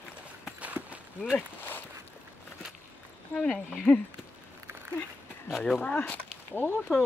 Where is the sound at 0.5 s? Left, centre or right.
Right.